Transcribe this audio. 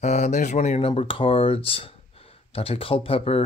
There's one of your number cards. Daunte Culpepper.